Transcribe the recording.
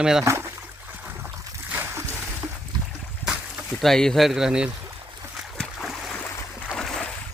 మీద ఇట్లా ఈ సైడ్కి రా నీళ్ళు.